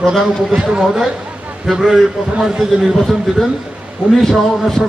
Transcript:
প্রধান উপদেষ্টা মহোদয় ফেব্রুয়ারির প্রথমার্ধে যে নির্বাচন দিবেন, উনি সহ ওনার।